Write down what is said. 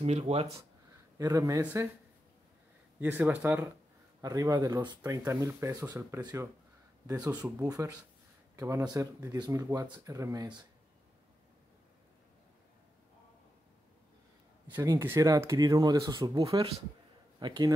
1000 watts RMS, y ese va a estar arriba de los 30,000 pesos el precio de esos subwoofers, que van a ser de 10,000 watts RMS. Y si alguien quisiera adquirir uno de esos subwoofers, aquí en